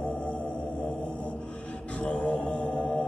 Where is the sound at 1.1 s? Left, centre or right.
Left.